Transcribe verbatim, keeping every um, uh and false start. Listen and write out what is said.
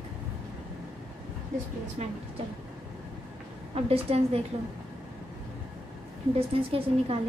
Displacement. चलो अब distance देख लो, डिस्टेंस कैसे निकालें।